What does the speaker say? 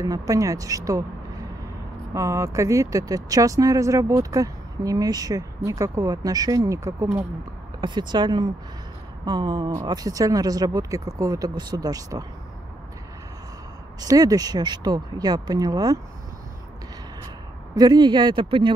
Понять, что ковид — это частная разработка, не имеющая никакого отношения ни к какому официальной разработке какого-то государства. Следующее, что я поняла, вернее, я это поняла.